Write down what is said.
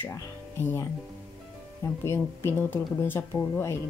Ayan. Yan po yung pinutol ko dun sa pulo ay.